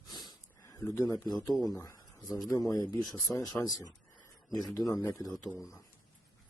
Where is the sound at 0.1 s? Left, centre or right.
Left.